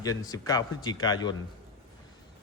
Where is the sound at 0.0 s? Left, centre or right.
Centre.